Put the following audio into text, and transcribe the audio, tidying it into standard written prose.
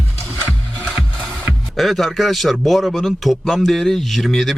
Evet arkadaşlar, bu arabanın toplam değeri 27.